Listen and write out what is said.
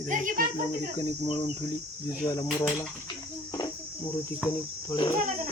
टोपल्यामध्ये कणिक मळून ठेवली भिजवायला, मुरायला. मुरती कणिक थोड्या वेळ.